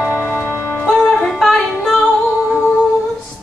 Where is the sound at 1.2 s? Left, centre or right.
Centre.